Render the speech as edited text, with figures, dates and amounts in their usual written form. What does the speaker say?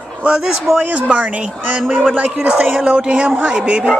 Well, this boy is Barney, and we would like you to say hello to him. Hi, baby.